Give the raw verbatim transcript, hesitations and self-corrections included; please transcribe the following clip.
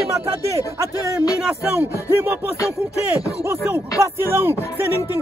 Cadê a terminação? Rima poção com quê? Ô seu vacilão, cê nem tem.